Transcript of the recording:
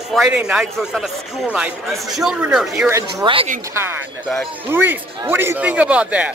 Friday night, so it's not a school night. But these children are here at DragonCon. Luis, what do you think about that?